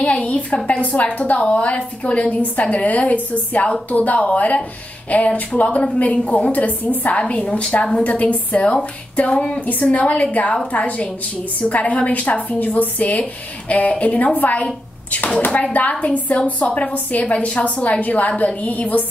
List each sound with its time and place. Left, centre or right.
0.0 s a woman's voice: left